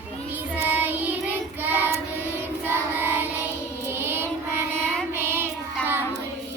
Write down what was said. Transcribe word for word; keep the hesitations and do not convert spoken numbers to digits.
இசை இருக்க வீண் கவலை ஏன் மனமே? தமிழ்.